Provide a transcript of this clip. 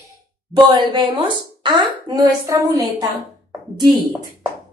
Volvemos a nuestra muleta did.